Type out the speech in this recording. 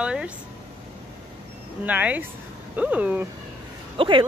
Nice. Ooh. Okay,